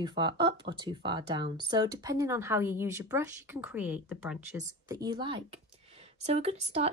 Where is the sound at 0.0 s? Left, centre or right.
Centre.